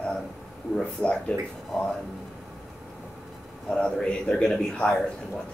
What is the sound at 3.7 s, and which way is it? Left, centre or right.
A man's voice, centre.